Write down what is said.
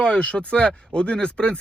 Що це один із принципів.